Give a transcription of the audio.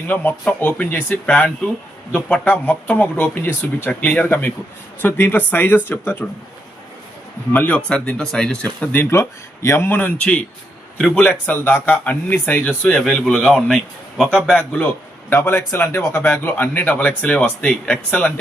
లో మొత్తం ఓపెన్ చేసి ప్యాంటు, దుప్పట్టా మొత్తం ఒకటి ఓపెన్ చేసి చూపించా క్లియర్ గా మీకు. సో దీంట్లో సైజెస్ చెప్తా చూడండి. మళ్ళీ ఒకసారి దీంట్లో సైజెస్ చెప్తా. దీంట్లో ఎమ్ నుంచి XXXL దాకా అన్ని సైజెస్ అవైలబుల్ గా ఉన్నాయి. ఒక బ్యాగ్ లో XXL అంటే ఒక బ్యాగ్ లో అన్ని XXL వస్తాయి. XL అంటే.